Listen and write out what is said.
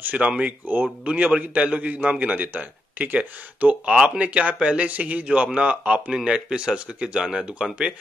Ceramic और दुनिया भर की टाइलों की नाम गिना देता है, ठीक है। तो आपने क्या है, पहले से ही जो अपना आपने नेट पे सर्च करके जाना है दुकान पे।